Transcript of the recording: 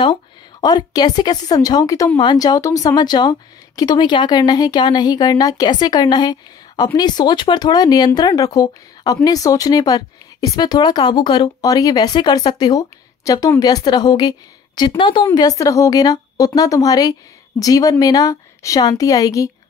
और कैसे कैसे समझाऊं कि तुम मान जाओ, तुम समझ जाओ कि तुम्हें क्या करना है, क्या नहीं करना, कैसे करना है। अपनी सोच पर थोड़ा नियंत्रण रखो, अपने सोचने पर, इस पर थोड़ा काबू करो। और ये वैसे कर सकते हो जब तुम व्यस्त रहोगे। जितना तुम व्यस्त रहोगे ना, उतना तुम्हारे जीवन में ना शांति आएगी।